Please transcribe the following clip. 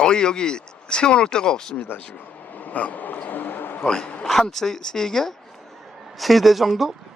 거의 여기 세워놓을 데가 없습니다, 지금. 거의 한 세 개? 세 대 정도?